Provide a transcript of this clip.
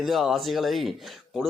ஆசிகளை.